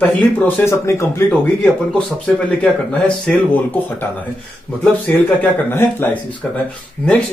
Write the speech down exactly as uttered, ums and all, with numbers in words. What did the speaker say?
पहली प्रोसेस अपनी कंप्लीट होगी कि अपन को सबसे पहले क्या करना है, सेल वॉल को हटाना है, मतलब सेल का क्या करना है, लाइसिस करना है। नेक्स्ट।